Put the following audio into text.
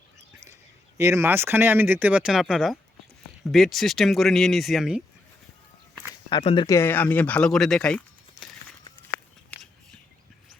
এর মাঝখানে আমি দেখতে পাচ্ছেন আপনারা বেড সিস্টেম করে নিয়ে নিয়েছি আমি। আপনাদেরকে আমি ভালো করে দেখাই।